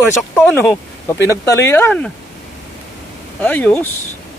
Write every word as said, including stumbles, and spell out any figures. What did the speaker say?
Ay, sakto no. Pinagtalian. Ayos.